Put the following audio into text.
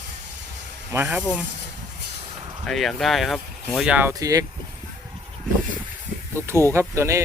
มาครับผม ใครอยากได้ครับ หัวยาว TX ถูกๆครับตัวนี้